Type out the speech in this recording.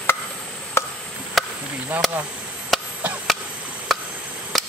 Should be enough lah.